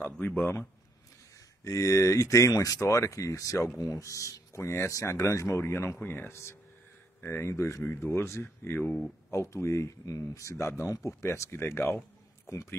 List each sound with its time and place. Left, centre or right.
0.4 s speech: left
1.6 s speech: left
9.3 s speech: left
12.4 s speech: left